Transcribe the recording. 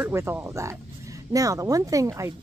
With all of that. Now, the one thing I